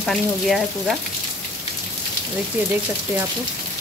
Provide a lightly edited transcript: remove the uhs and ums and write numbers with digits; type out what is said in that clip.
पानी हो गया है पूरा। देखिए, देख सकते हैं आप लोग।